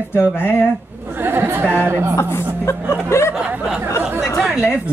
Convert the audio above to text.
Over here. It's bad. They turn left.